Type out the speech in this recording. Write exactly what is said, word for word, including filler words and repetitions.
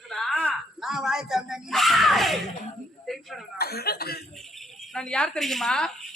நான் வாய் திறந்தா நீ நான் யார் தெரியுமா?